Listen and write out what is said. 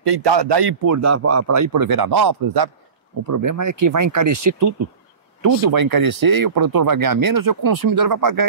Dá para ir por Veranópolis, dá. O problema é que vai encarecer tudo. Tudo vai encarecer e o produtor vai ganhar menos e o consumidor vai pagar.